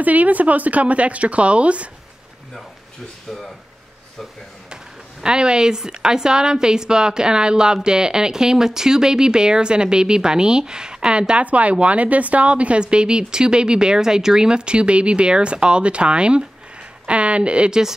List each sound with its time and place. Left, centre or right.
0.0 s speech: right
3.3 s speech: centre
5.2 s a woman's voice: right
11.4 s a woman's voice: right